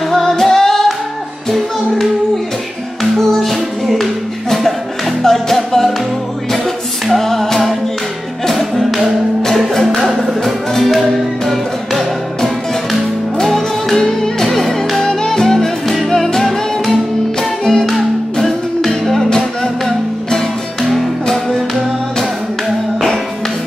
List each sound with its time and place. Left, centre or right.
0.1 s music: centre
3.2 s music: centre
3.8 s a sound: centre
5.2 s music: centre
7.2 s music: centre
10.4 s music: centre
13.4 s music: centre
14.4 s music: centre
15.0 s music: centre
16.4 s music: centre
17.4 s music: centre
20.2 s music: centre
21.3 s music: centre